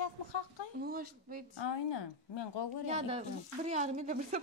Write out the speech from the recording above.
Kakgy? Может быть. Aýna. Men gowy görýän. Ýa-da bir ýarym ýylda bir.